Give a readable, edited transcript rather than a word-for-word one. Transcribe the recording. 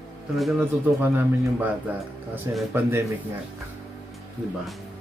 Talagang natutukan namin yung bata kasi nag-pandemic nga. Di ba?